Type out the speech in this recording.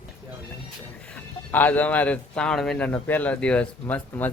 આજ અમારે શ્રાવણ મહિનાનો પહેલો દિવસ, મસ્ત મજા.